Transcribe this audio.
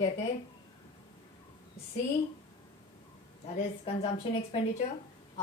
कहते हैं C, that is consumption expenditure.